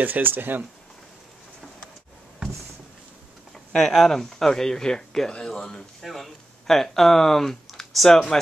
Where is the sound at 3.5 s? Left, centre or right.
Centre.